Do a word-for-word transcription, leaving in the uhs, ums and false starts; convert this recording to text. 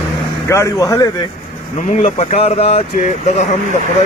ګاډي وهلی دی. نو موږ له پکار ده چې دغه هم د خدای.